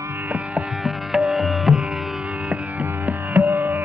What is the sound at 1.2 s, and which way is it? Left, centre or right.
Music, right.